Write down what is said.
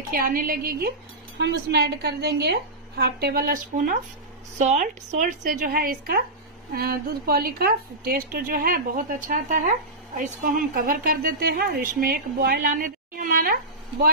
देखिए आने लगेगी। हम उसमें ऐड कर देंगे half table spoon of salt. Salt से जो है इसका दूध पौली का टेस्ट जो है बहुत अच्छा आता है। और इसको हम कवर कर देते हैं और इसमें एक बॉयल आने देंगे। हमारा बॉयल।